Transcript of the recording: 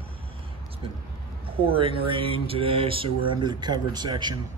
It's been pouring rain today, so we're under the covered section.